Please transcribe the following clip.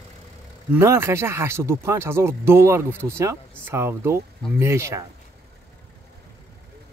Нархаша 85 000 доллар гуфтусям, савдо мешавад.